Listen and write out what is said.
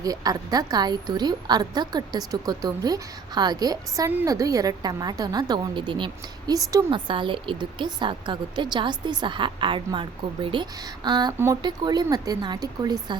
ಅರ್ಧ ಕಾಯಿ ತುರಿ, ಅರ್ಧ ಕಟ್ಟಷ್ಟು ಕೊತ್ತಂಬರಿ, ಹಾಗೆ ಸಣ್ಣದು 2 ಟೊಮ್ಯಾಟೊನ ತೊಗೊಂಡಿದ್ದೀನಿ. ಇಷ್ಟು ಮಸಾಲೆ ಇದಕ್ಕೆ ಸಾಕಾಗುತ್ತೆ, ಜಾಸ್ತಿ ಸಹ ಆ್ಯಡ್ ಮಾಡ್ಕೋಬೇಡಿ. ಮೊಟ್ಟೆ ಕೋಳಿ ಮತ್ತು ನಾಟಿ ಕೋಳಿ ಸಹ.